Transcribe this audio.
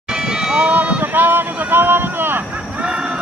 顔上げて、顔上げて、顔上げて。